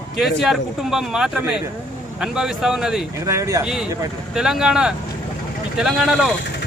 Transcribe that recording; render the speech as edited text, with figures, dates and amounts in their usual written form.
కేసీఆర్ కుటుంబం మాత్రమే అనుభవిస్తూ ఉన్నది. ఈ తెలంగాణలో.